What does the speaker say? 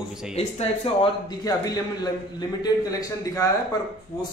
सही है। इस टाइप से। और देखिए अभी लिमिटेड कलेक्शन दिखाया है, पर वो।